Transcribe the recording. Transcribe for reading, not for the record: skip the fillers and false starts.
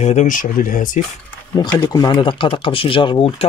هذا ونشعلوا الهاتف. المهم خليكم معنا دقه دقه باش نجربوا.